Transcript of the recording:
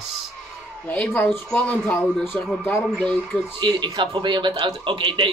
Maar ik wou het spannend houden, zeg maar, daarom deed ik het. Ik ga proberen met de auto. Oké, nee.